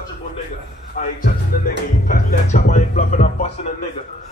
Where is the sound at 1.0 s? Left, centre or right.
Left.